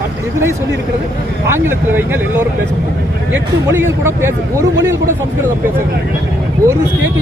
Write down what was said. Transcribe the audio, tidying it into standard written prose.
இதிலே சொல்லியிருக்கிறது, ஆங்கிலத்தில் வைங்கள், எல்லோரும் பேச முடியும். 8 மொழிகள் கூட பேச, ஒரு மொழியில் கூட சம்ஸ்கிருதம் பேச ஒரு ஸ்டேட்டில்.